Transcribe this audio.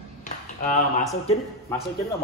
Mã số 9, mã số 9 là.